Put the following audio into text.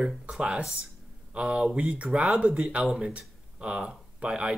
Class, we grab the element by